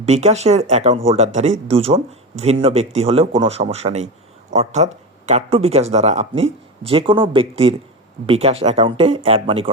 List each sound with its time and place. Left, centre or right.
0.0 s speech: right